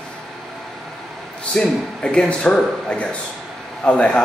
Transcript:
Sin against her, I guess. Aleha.